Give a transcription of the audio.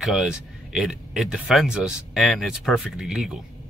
Because it defends us and it's perfectly legal.